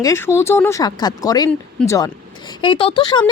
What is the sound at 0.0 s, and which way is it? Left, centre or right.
A woman's voice, centre.